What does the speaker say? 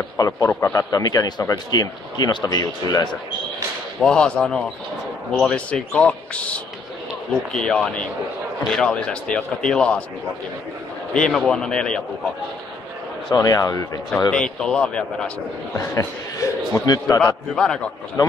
Paljon porukkaa katsoa, mikä niistä on kaikista kiinnostavia juttu yleensä? Paha sanoa. Mulla on vissiin kaksi lukijaa niin kuin virallisesti, jotka tilaa sen blogin. Viime vuonna 4000. Se on ihan hyvin. Se on hyvä. Teitä ollaan vielä perässä. Mut nyt Hyvänä kakkosena. No.